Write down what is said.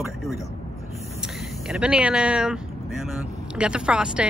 Okay, here we go. Got a banana. Banana. Got the frosting.